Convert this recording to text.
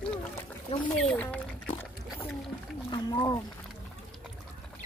Lông mì. Mồm.